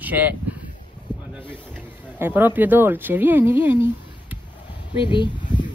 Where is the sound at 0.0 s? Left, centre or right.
Centre.